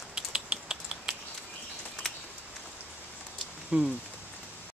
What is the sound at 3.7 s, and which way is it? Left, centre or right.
Speech, right.